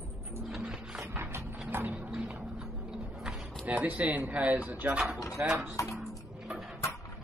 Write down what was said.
Now this end has adjustable tabs.